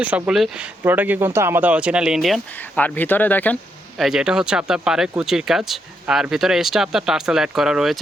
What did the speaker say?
সবগুলি প্রোডাক্টই কিন্তু আমাদের অরিজিনাল ইন্ডিয়ান। আর ভিতরে দেখেন, এই যে এটা হচ্ছে আপনার পাড়ে কুচির কাজ, আর ভিতরে এক্সট্রা আপনার টার্সেল অ্যাড করা রয়েছে।